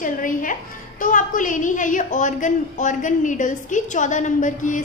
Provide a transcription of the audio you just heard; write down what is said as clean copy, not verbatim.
चल रही है तो आपको लेनी है ये ऑर्गन नीडल्स की 14 नंबर की ये।